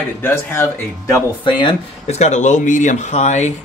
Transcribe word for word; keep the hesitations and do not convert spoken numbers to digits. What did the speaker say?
It does have a double fan. It's got a low, medium, high,